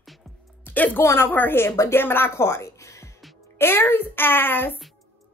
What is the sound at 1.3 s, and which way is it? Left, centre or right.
A woman's voice, left.